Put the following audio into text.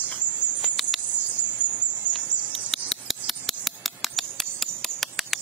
(no speech)